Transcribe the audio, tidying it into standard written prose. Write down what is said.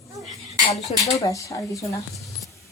আলু সেদ্ধ, ব্যাস, আর কিছু না।